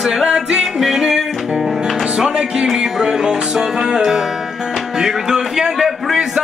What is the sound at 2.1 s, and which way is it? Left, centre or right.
Music, right.